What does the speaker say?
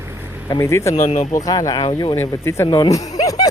ก็มีที่ถนนผู้ค่าละเอาอยู่เนี่ยไปติดถนน